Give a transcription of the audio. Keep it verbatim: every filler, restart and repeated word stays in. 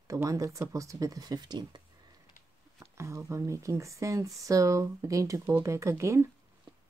The one that's supposed to be the fifteenth. I hope I'm making sense. So we're going to go back again.